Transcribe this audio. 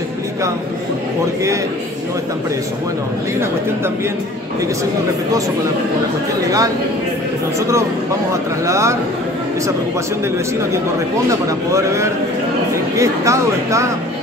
Explican por qué no están presos. Bueno, hay una cuestión también que hay que ser muy respetuoso con la cuestión legal. Nosotros vamos a trasladar esa preocupación del vecino a quien corresponda para poder ver en qué estado está.